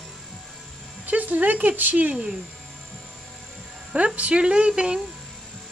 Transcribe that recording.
Just look at you. Oops, you're leaving.